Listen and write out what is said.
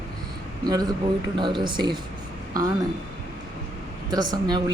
നിങ്ങളടുത്ത് പോയിട്ടുണ്ട്, അവർ സേഫ് ആണ്. എത്ര സമയം.